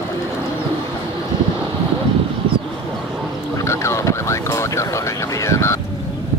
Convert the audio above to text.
Oscar Kilo Mike, čas dobrý den.